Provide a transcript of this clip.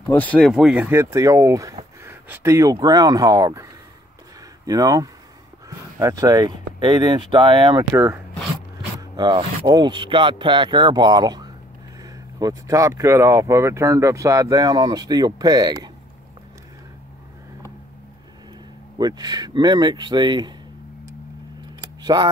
Let's see if we can hit the old steel groundhog. You know, that's a 8-inch diameter old ScotPac air bottle with the top cut off of it, turned upside down on a steel peg, which mimics the size.